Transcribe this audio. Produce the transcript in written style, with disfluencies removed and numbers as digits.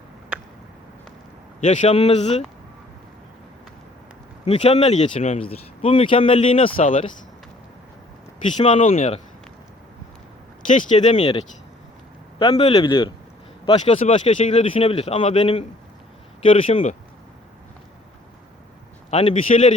Yaşamımızı mükemmel geçirmemizdir. Bu mükemmelliği nasıl sağlarız? Pişman olmayarak. Keşke demeyerek. Ben böyle biliyorum. Başkası başka şekilde düşünebilir ama benim görüşüm bu. Hani bir şeyler